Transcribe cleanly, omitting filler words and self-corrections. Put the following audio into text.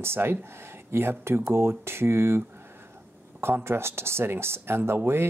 Side, you have to go to contrast settings, and the way